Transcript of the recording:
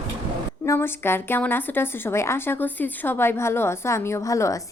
নমস্কার, কেমন আছো টাছো সবাই? আশা করছি সবাই ভালো আছো, আমিও ভালো আছি।